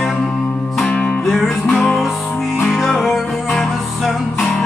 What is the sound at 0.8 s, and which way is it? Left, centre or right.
Music, left.